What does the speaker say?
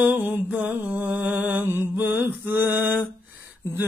Bıktı.